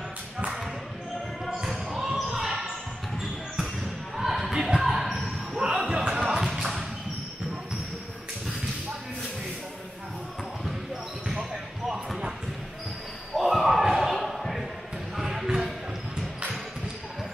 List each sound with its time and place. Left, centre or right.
1.7 s basketball bounce: centre
4.2 s music: centre
4.8 s basketball bounce: centre
5.7 s basketball bounce: centre
6.4 s a sound: centre
13.4 s basketball bounce: centre
14.4 s a sound: centre
15.1 s basketball bounce: centre